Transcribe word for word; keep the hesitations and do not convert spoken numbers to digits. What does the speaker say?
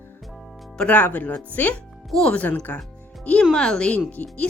Правильно, це ковзанка. І маленькі, і